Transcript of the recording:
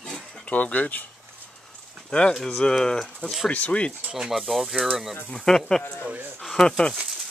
12 gauge. That's pretty sweet. Some of my dog hair and the. Oh yeah.